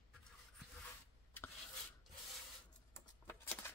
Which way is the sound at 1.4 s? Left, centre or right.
Left.